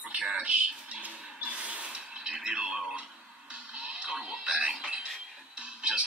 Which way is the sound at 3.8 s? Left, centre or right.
Right.